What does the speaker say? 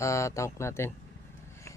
Tank natin.